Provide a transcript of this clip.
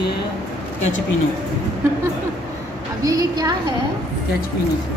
कैचपीनो। अब ये क्या है? कैचपीनो।